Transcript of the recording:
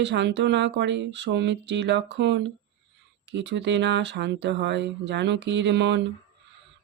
সান্ত্বনা করে সৌমিত্রী লক্ষণ, কিছুতে না শান্ত হয় জানকীর মন।